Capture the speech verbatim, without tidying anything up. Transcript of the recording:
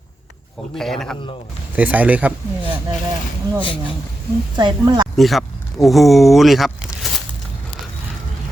ของแท้นะครับ ใสๆเลยครับ นี่แหละได้แล้วมันว่าเป็นหยังมันใส่มันหลาย นี่ครับ โอ้โห นี่ครับ